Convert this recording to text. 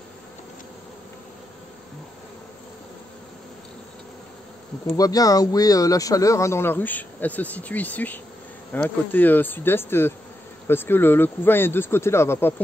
Donc on voit bien où est la chaleur dans la ruche. Elle se situe ici, côté sud-est, parce que le couvain est de ce côté-là, va pas